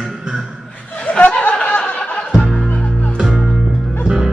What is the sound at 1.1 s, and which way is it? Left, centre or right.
Laughter, left.